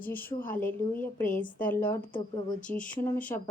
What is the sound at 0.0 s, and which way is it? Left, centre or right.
Speech, centre.